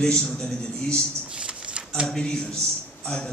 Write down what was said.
Of the Middle East are believers, either.